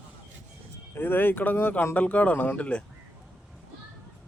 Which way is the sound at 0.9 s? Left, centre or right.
Left.